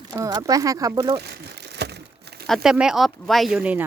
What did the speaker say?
เออ เอาไปให้เขาบ่โลด เอาแต่แม่ออฟไว้อยู่นี่นะ